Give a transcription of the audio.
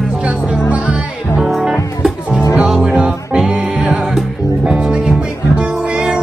It's just a ride. It's just love with a beer. So thinking we can do it.